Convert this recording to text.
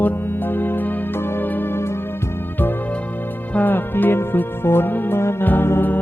น ภาคเพียรฝึกฝนมานา